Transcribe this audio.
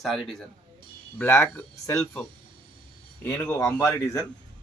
Sari design black self ఏనుగు ambali design.